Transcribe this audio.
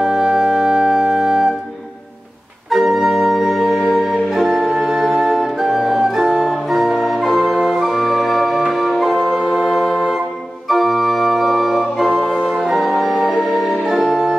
(no speech)